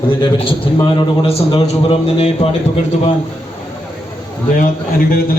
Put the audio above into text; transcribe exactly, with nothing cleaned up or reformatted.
നിന്റെ പരിശുദ്ധന്മാരോടുകൂടെ സന്തോഷപൂർവ്വം നിന്നെ പാടിപ്പുകഴ്ത്തുവാൻ നിന്റെ അനുഗ്രഹത്തിന്.